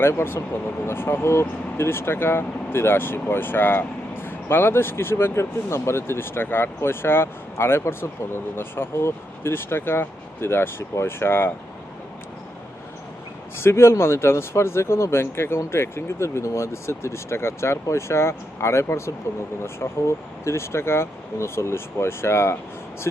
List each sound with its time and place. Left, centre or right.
0.0 s speech: left
13.6 s speech: left